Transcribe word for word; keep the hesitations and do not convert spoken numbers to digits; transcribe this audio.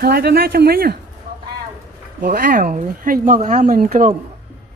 ខ្លាយទៅណាចឹងមិញ? បោកអាវ បោកអាវហើយបោកអាវមិនគ្រប់។